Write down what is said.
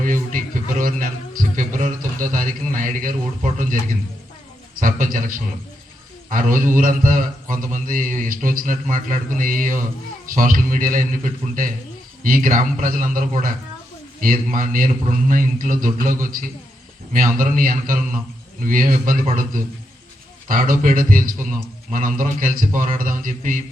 21 ఫిబ్రవరి 9వ తారీఖున నాయుడు గారు ఓడిపోవటం జరిగింది సర్పంచ్ ఎలక్షన్లో. ఆ రోజు ఊరంతా కొంతమంది ఇష్టం వచ్చినట్టు మాట్లాడుకుని సోషల్ మీడియాలో అన్ని పెట్టుకుంటే ఈ గ్రామ ప్రజలందరూ కూడా నేను ఇప్పుడు ఉన్న ఇంట్లో దొడ్లోకి వచ్చి మేమందరం నీ వెనకాల ఉన్నాం, నువ్వేం ఇబ్బంది పడొద్దు, తాడో పేడో తేల్చుకుందాం, మనందరం కలిసి పోరాడదామని చెప్పి.